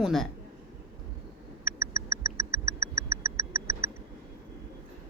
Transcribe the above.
3.